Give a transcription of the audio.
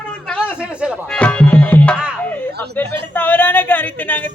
தகாத செயலை செய்யலாமா? அப்பேற்பட்ட தவறான காரியத்தை நாங்க.